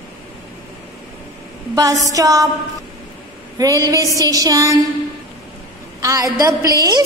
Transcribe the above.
Bus stop, railway station are the place.